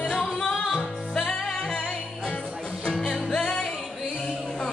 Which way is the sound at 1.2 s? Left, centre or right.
Centre.